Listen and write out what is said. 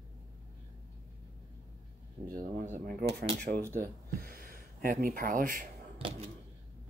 These are the ones that my girlfriend chose to have me polish.